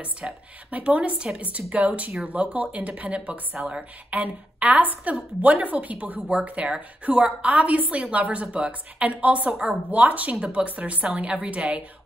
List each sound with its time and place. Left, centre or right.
0.2 s a woman's voice: right
9.8 s a woman's voice: right